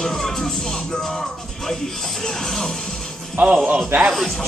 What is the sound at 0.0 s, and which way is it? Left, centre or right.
Music, centre.